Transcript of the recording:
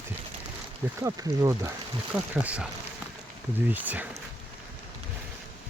Яка природа, яка краса. Подивіться.